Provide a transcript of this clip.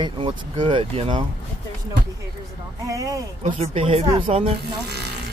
And what's good, you know? If there's no behaviors at all. Hey. Was there behaviors on there? No.